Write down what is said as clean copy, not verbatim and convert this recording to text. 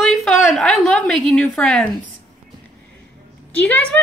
Really fun. I love making new friends. Do you guys want